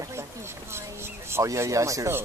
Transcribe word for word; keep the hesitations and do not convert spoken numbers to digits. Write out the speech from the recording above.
Oh yeah, yeah, I see.